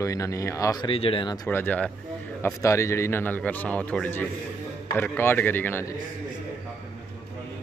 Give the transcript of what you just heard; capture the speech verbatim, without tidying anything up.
इन्हां ने आखिरी जेह्ड़ा है ना थोड़ा जिहा अफ्तारी जेह्ड़ी इन्हां नाल करसां, ओह् थोड़ी जी रिकार्ड करी गना जी।